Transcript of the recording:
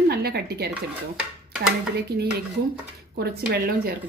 നല്ല കട്ടിക്ക് അരച്ചെടുത്തോ, കാരണം ഇതിലേക്ക് ഇനി എഗ്ഗും കുറച്ച് വെള്ളവും ചേർക്കും.